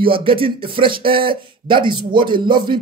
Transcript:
You are getting fresh air. That is what a loving